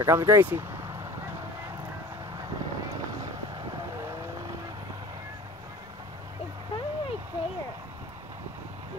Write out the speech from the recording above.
Here comes Gracie. It's probably right there.